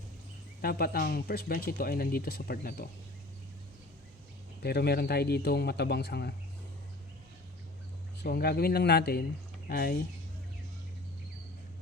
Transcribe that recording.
Dapat ang first branch nito ay nandito sa part na to. Pero meron tayo ditong matabang sanga. So ang gagawin lang natin ay